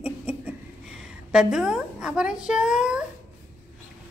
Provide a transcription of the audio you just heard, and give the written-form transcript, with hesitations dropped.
দাদু আবার এসো।